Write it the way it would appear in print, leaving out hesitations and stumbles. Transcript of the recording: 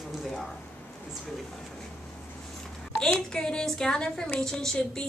Who they are. It's really fun for me. Eighth graders, gown information should be